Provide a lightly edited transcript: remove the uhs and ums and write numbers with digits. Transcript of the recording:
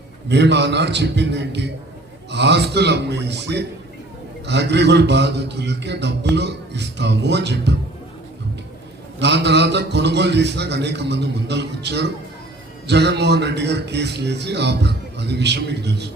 మేము ఆనాడు చెప్పింది ఏంటి? ఆస్తులు అమ్మేసి అగ్రిగోల్డ్ బాధితులకి డబ్బులు ఇస్తాము అని చెప్పాం. దాని తర్వాత కొనుగోలు చేసినాక అనేక మంది ముందరకు వచ్చారు. జగన్మోహన్ రెడ్డి గారు కేసులు వేసి ఆపారు. అది విషయం మీకు తెలుసు.